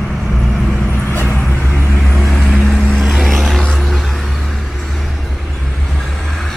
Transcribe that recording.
(no speech)